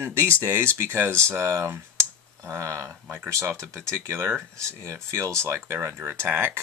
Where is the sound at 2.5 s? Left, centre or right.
Right.